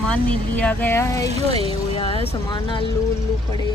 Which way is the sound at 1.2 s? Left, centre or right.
Centre.